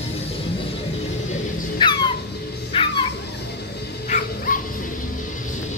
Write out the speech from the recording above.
(no speech)